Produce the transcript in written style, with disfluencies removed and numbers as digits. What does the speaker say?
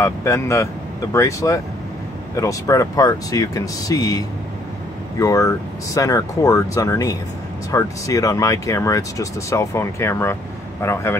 Bend the bracelet, it'll spread apart so you can see your center cords underneath. It's hard to see it on my camera, it's just a cell phone camera. I don't have